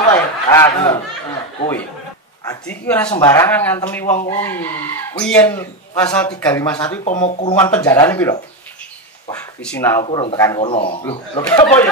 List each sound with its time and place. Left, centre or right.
0.1 s speech: centre
2.4 s speech: centre
7.1 s speech: left
7.5 s speech: centre
9.6 s speech: centre